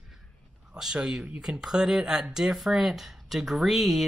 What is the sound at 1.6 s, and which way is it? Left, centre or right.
Speech, centre.